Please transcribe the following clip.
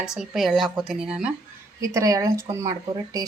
ಸ್ವಲ್ಪ ಎಳ್ಳು ಹಾಕೋತೀನಿ ನಾನು. ಈ ಥರ ಎಳ್ಳು ಹಚ್ಕೊಂಡು ಮಾಡ್ಕೊರಿ, ಟೇಸ್ಟ್.